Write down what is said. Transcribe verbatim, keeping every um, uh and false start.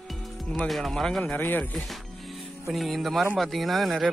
இந்த மாதிரியான மரங்கள் நிறைய இருக்குது. இப்போ நீங்கள் இந்த மரம் பார்த்தீங்கன்னா நிறைய.